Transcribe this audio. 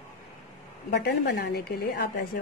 Button बनाने के लिए आप ऐसे।